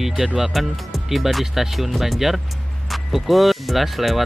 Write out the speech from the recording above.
Dijadwalkan tiba di stasiun Banjar pukul 11 lewat.